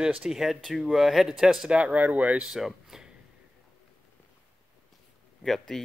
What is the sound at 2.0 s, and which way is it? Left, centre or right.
Speech, right.